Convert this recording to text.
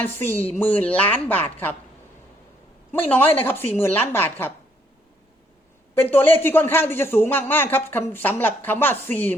40,000 ล้านบาทครับ ไม่น้อยนะครับ 40,000 ล้านบาทครับ เป็นตัวเลขที่ค่อนข้างที่จะสูงมากๆครับสำหรับคำว่า